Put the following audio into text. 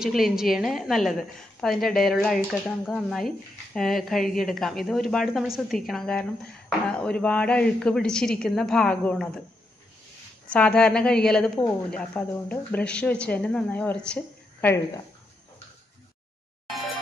Clean ചെയ്യണ നല്ലത്. അപ്പോൾ അതിന്റെ ഇടയിലുള്ള അഴുക്കൊക്കെ നമുക്ക് നന്നായി കഴുകിയെടുക്കാം. ഇത് ഒരുപാട് നമ്മൾ ശ്രദ്ധിക്കണം, കാരണം ഒരുപാട് അഴുക്ക് പിടിച്ചിരിക്കുന്ന ഭാഗമാണത്. സാധാരണ കഴുകിയാൽ അത് പോവില്ല. അപ്പോൾ അതുകൊണ്ട് ബ്രഷ് വെച്ച് തന്നെ നന്നായി ഉരച്ച് കഴുകുക.